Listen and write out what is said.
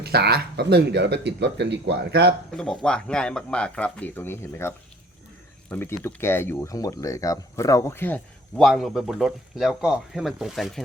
ษาแป๊บนึงเดี๋ยวเราไปติดรถกันดีกว่านะครับต้องบอกว่าง่ายมากๆครับดีตรงนี้เห็นไหมครับ มันมีตีนตุ๊กแกอยู่ทั้งหมดเลยครับ เราก็แค่วางลงไปบนรถแล้วก็ให้มันตรงกันแค่